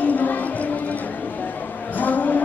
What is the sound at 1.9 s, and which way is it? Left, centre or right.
Vehicle, left.